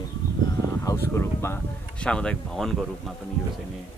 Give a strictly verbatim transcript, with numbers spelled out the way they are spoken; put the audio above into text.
हाउसको रूपमा, सामुदायिक भवनको रूपमा पनि यो चाहिँ नि।